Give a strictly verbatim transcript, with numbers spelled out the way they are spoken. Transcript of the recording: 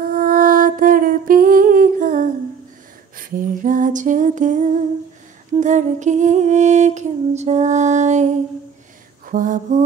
तड़पेगा फिर आज दिल धड़के क्यों जाए ख्वाबों।